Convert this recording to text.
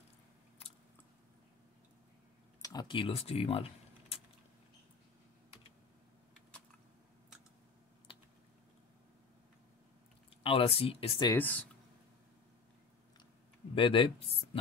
Aquí lo escribí mal. Ahora sí, este es BD.